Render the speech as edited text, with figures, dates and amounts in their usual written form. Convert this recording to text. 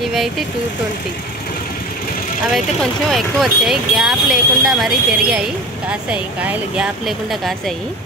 ఇవైతే 220. అవైతే కొంచెం ఎక్కువ వచ్చాయి, గ్యాప్ లేకుండా మరీ పెరిగాయి, కాసాయి కాయలు, గ్యాప్ లేకుండా కాసాయి.